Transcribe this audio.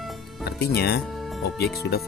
Artinya, objek sudah.